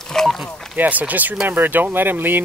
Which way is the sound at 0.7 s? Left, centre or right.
Right.